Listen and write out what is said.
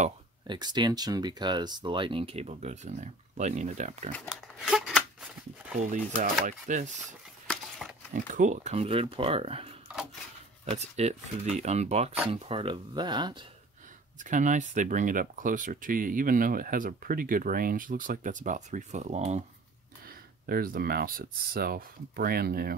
Oh, extension because the lightning cable goes in there. Lightning adapter. Pull these out like this. And cool, it comes right apart. That's it for the unboxing part of that. It's kind of nice they bring it up closer to you, even though it has a pretty good range. Looks like that's about 3 foot long. There's the mouse itself, brand new.